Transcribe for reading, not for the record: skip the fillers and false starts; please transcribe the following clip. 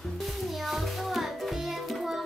牛顿边坤。